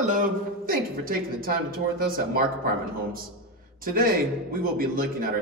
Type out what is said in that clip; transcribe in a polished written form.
Hello, thank you for taking the time to tour with us at Mark Apartment Homes. Today, we will be looking at our